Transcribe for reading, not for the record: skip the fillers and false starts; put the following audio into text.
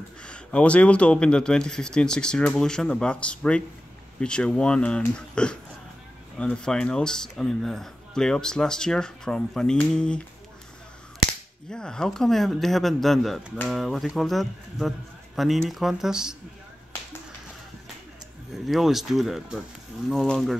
I was able to open the 2015-16 Revolution, a box break, which I won on the finals, I mean the playoffs last year from Panini. Yeah, how come they haven't done that? What do you call that? That Panini contest? They always do that, but no longer.